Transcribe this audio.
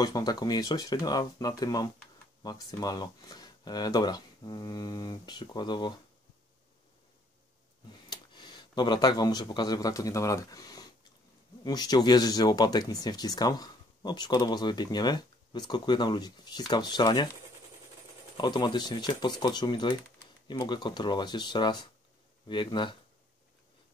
Mam taką mniejszość średnią, a na tym mam maksymalną. Dobra, przykładowo. Dobra, tak wam muszę pokazać, bo tak to nie dam rady. Musicie uwierzyć, że łopatek nic nie wciskam. No, przykładowo sobie biegniemy. Wyskakuje nam ludzik. Wciskam strzelanie. Automatycznie, widzicie, podskoczył mi tutaj i mogę kontrolować. Jeszcze raz biegnę.